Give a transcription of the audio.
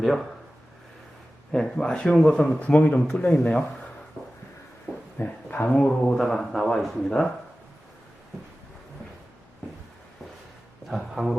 네, 좀 아쉬운 것은 구멍이 좀 뚫려 있네요. 네, 방으로다가 나와 있습니다. 자, 방으로.